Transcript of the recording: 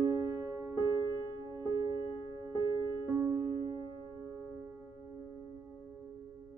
(no speech)